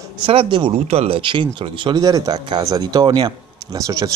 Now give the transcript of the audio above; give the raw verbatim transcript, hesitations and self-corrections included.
Sarà devoluto al centro di solidarietà Casa di Tonia. L'associazione.